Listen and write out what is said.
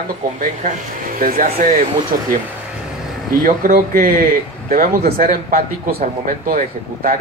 Con Benja desde hace mucho tiempo. Y yo creo que debemos de ser empáticos al momento de ejecutar.